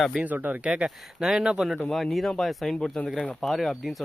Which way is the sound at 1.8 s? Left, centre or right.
Centre.